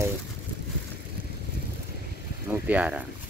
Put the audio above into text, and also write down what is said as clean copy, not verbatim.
Mutiara.